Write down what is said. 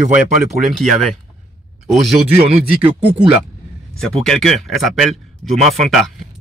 Ne voyais pas le problème qu'il y avait. Aujourd'hui, on nous dit que Coucou là, c'est pour quelqu'un. Elle s'appelle Joma Fanta.